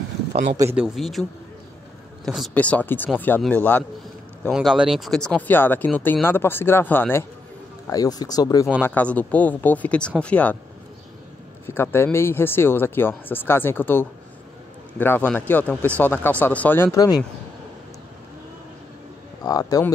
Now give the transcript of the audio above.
Pra não perder o vídeo. Tem uns pessoal aqui desconfiado do meu lado. Tem uma galerinha que fica desconfiada. Aqui não tem nada pra se gravar, né? Aí eu fico sobrevoando a casa do povo, o povo fica desconfiado. Fica até meio receoso aqui, ó. Essas casinhas que eu tô gravando aqui, ó. Tem um pessoal da calçada só olhando pra mim. Até o